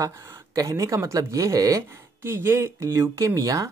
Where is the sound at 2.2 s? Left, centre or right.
Right.